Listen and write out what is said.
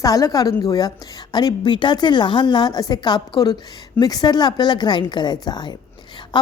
सालं काढून घेऊया आणि बीटाचे लहान लहान असे काप करून मिक्सरला आपल्याला ग्राइंड करायचं आहे.